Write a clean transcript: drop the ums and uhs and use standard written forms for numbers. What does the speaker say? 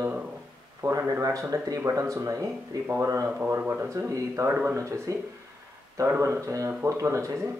400 watts ఉండే 3 buttons ఉన్నాయి, 3 power buttons. ఈ థర్డ్ వన్ వచ్చేసి, ఫోర్త్ వన్ వచ్చేసి.